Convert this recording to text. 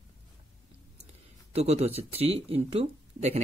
তো কত হচ্ছে 3 ইন্টু, দেখেন।